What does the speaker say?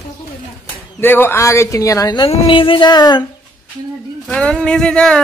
देखो आ गई चिड़िया रानी, नन्ही सी जान, नन्ही सी जान।